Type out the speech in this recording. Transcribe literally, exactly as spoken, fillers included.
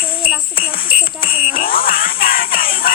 Lastik lastik çekersin.